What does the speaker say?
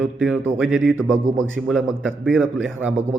Tinutukoy niya dito bago magsimula magtakbiratul ihram, bago.